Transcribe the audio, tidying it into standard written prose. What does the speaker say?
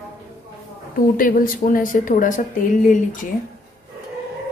2 tablespoon ऐसे थोड़ा सा तेल ले लीजिए।